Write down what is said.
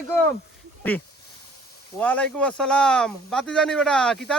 ওয়ালাইকুম আসসালাম। বাতিজা নি বেটা, কিতা?